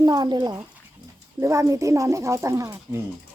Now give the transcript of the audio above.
นอนเลยเหรอ หรือว่ามีที่นอนให้เขาต่างหาก มี